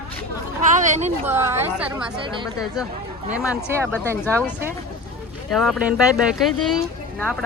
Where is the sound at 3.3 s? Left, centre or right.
Centre.